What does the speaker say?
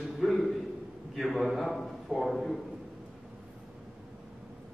Will be given up for you.